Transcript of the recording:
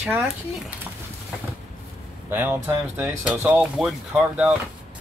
Valentine's Day. So it's all wood carved out.